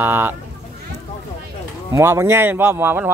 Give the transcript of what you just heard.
หม้อบางใหญ่เห็นบ่ หม้อมัน